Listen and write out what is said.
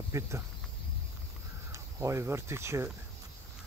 Pitam. Ovaj vrtić je